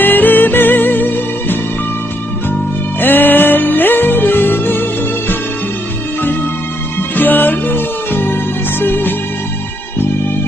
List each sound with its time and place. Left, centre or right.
0.0 s music: left
3.0 s music: left
7.0 s music: left